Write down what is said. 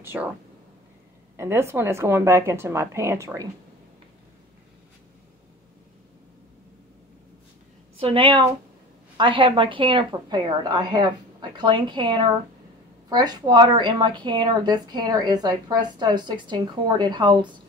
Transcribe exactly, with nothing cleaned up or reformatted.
And this one is going back into my pantry. So now I have my canner prepared. I have a clean canner, fresh water in my canner. This canner is a Presto sixteen quart. It holds